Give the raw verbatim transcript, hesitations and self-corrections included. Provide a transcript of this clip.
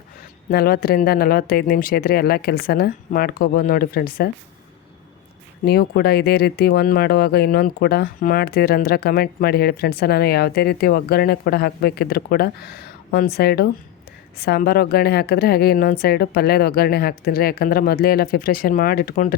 ನಲ್ವತ್ತರಿಂದ ನಲ್ವತ್ತೈದು ನಿಮಿಷ ಇದ್ದರೆ ಎಲ್ಲ ಕೆಲಸನ ಮಾಡ್ಕೋಬೋದು ನೋಡಿ ಫ್ರೆಂಡ್ಸ. ನೀವು ಕೂಡ ಇದೇ ರೀತಿ ಒಂದು ಮಾಡುವಾಗ ಇನ್ನೊಂದು ಕೂಡ ಮಾಡ್ತಿದ್ರಂದ್ರೆ ಕಮೆಂಟ್ ಮಾಡಿ ಹೇಳಿ ಫ್ರೆಂಡ್ಸ. ನಾನು ಯಾವುದೇ ರೀತಿ ಒಗ್ಗರಣೆ ಕೂಡ ಹಾಕಬೇಕಿದ್ರು ಕೂಡ ಒಂದು ಸೈಡು ಸಾಂಬಾರು ಒಗ್ಗರಣೆ ಹಾಕಿದ್ರೆ ಹಾಗೆ ಇನ್ನೊಂದು ಸೈಡು ಪಲ್ಯದ ಒಗ್ಗರಣೆ ಹಾಕ್ತೀನಿ ರೀ. ಯಾಕಂದ್ರೆ ಮೊದಲೇ ಎಲ್ಲ ಪ್ರಿಪ್ರೇಷನ್ ಮಾಡಿ ಇಟ್ಕೊಂಡು.